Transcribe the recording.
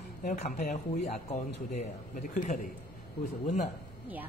Then you compare who are going to there very quickly. Who is the winner? Yeah.